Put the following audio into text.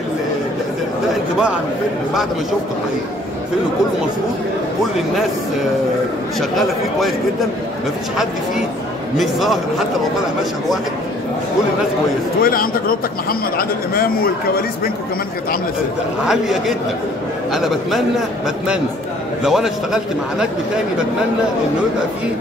ده انطباع عن الفيلم بعد ما شفته الحقيقة. الفيلم كله مظبوط، كل الناس شغالة فيه كويس جدا، مفيش حد فيه مش ظاهر حتى لو طلع مشهد واحد، كل الناس كويسة. تقول عن تجربتك محمد عادل امام والكواليس بينكم كمان كانت عامله إزاي؟ عالية جدا. أنا بتمنى لو أنا اشتغلت مع نجم تاني بتمنى انه يبقى فيه.